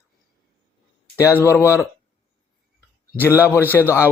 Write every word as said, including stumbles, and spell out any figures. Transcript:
त्याचबरोबर जिल्हा परिषद.